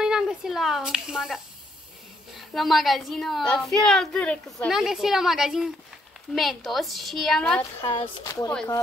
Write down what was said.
Noi n-am găsit la magazin. N-am găsit la magazin Mentos și am luat Halls.